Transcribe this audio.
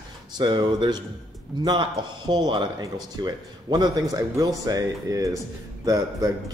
So there's not a whole lot of angles to it. One of the things I will say is the